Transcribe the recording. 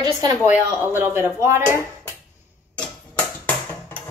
We're just gonna boil a little bit of water.